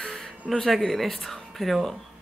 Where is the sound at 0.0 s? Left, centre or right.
Centre.